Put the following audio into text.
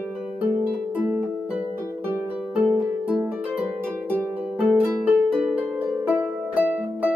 (no speech)